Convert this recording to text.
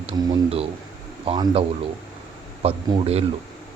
ముందు పాండవులు 13 ఏళ్ళు.